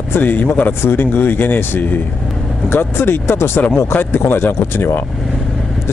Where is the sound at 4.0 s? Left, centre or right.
Left.